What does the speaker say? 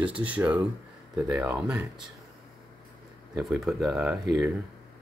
Just to show that they all match. If we put the eye here,